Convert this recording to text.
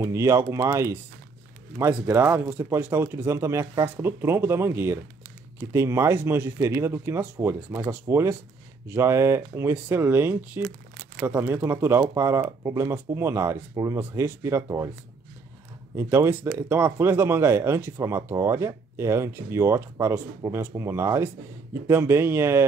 Pneumonia, algo mais grave, você pode estar utilizando também a casca do tronco da mangueira, que tem mais mangiferina do que nas folhas, mas as folhas já é um excelente tratamento natural para problemas pulmonares, problemas respiratórios. Então a folhas da manga é anti-inflamatória, é antibiótico para os problemas pulmonares e também é